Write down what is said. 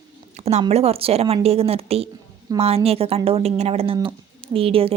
അപ്പോൾ നമ്മൾ കുറച്ച് നേരം വണ്ടിയൊക്കെ നിർത്തി മാനിനെയൊക്കെ കണ്ടുകൊണ്ട് ഇങ്ങനെ അവിടെ നിന്നു, വീഡിയോ ഒക്കെ.